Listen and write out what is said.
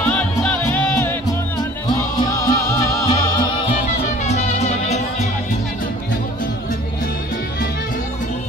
Cantaré con alegría.